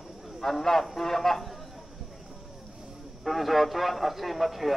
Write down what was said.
An lak pui anga chumi zawh chuan a sim a thian.